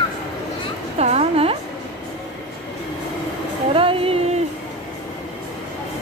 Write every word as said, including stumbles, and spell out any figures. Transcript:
Tá, né? Peraí.